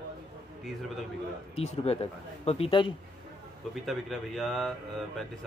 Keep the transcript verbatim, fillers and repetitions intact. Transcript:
तीस रुपये तक बिक रहा है। तीस रुपये तक। पपीता जी? पपीता बिक रहा है भैया पैंतीस।